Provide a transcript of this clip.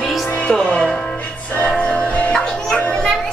Visto. Okay, remember.